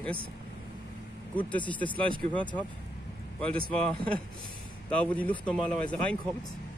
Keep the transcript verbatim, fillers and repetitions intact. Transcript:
Ist. Gut, dass ich das gleich gehört habe, weil das war da, wo die Luft normalerweise reinkommt.